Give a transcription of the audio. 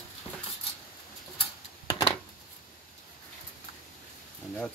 And that's